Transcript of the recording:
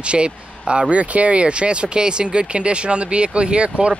Shape. Rear carrier, transfer case in good condition on the vehicle here. Quarter